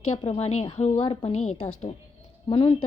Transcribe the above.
झोक्याप्रमाणे हळुवारपणे येत असतो. म्हणून तर.